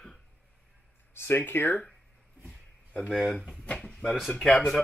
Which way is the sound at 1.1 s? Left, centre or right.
Left.